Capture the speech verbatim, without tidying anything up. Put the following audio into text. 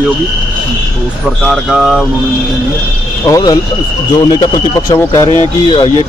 होगी, तो उस प्रकार का उन्होंने निर्णय लिया। और जो नेता प्रतिपक्ष है वो कह रहे हैं कि ये।